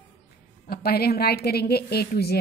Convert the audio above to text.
अब पहले हम राइट करेंगे A to Z।